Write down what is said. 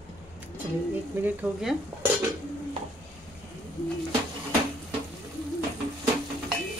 चलिए 1 मिनट हो गया।